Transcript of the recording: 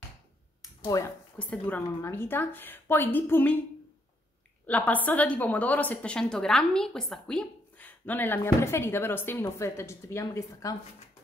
Poi queste durano una vita. Poi di Pumi, la passata di pomodoro 700 grammi, questa qui. Non è la mia preferita, però stiamo in offerta, GTPM che sta qua.